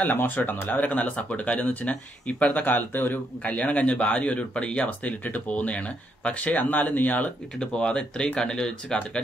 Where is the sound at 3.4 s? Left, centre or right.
Left.